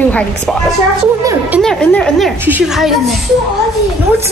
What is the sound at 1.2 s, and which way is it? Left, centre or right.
Speech, centre.